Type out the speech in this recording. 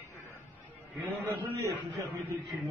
И она жалеет, что сейчас не кричу.